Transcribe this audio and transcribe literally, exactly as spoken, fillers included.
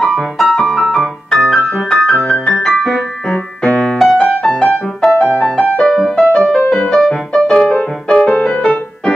(no speech)